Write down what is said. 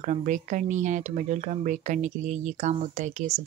Term break करनी है। तो middle term break करने के लिए ये काम होता है कि सब।